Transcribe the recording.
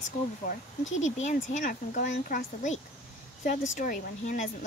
School before, and Katie bans Hannah from going across the lake. Throughout the story, when Hannah isn't